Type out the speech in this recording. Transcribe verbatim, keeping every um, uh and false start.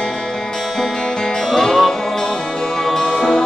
Oh.